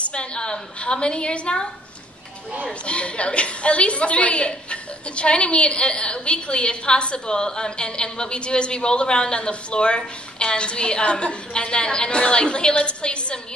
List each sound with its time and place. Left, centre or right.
0.1 s a woman's voice: left
2.8 s a woman's voice: left